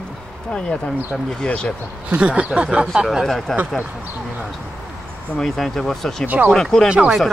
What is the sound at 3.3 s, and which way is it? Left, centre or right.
Speech, centre.